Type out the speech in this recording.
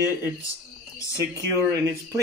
It's secure in its place.